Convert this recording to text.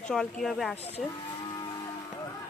জল কিভাবে আসছে।